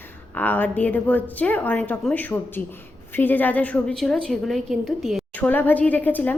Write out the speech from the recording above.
আর দিয়ে দেবো হচ্ছে অনেক রকমের সবজি। ফ্রিজে যা যা সবজি ছিল সেগুলোই কিন্তু দিয়ে ছোলা ভাজিয়ে রেখেছিলাম।